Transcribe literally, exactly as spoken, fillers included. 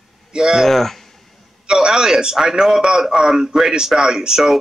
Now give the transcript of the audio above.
Yeah. Yeah. So, Elias, I know about um, greatest value. So.